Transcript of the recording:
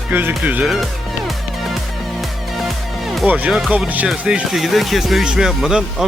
Gözüktüğü üzere orijinal kabut içerisinde hiçbir şekilde kesme biçme yapmadan.